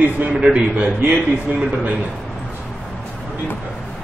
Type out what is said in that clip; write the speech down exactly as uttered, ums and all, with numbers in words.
तीस millimetre deep है, ये तीस मिलीमीटर नहीं है।